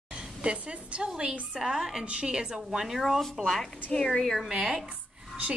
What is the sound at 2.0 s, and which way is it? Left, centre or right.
Speech, right.